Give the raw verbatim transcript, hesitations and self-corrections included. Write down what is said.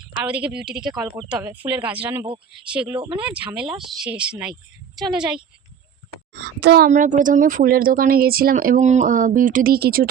আর ওদিকে বিউটি দিকে কল করতে হবে, ফুলের গাছ আনবো, সেগুলো মানে ঝামেলা শেষ নাই। চলো যাই। তো আমরা প্রথমে ফুলের দোকানে গেছিলাম এবং বিউটিদি কিছু।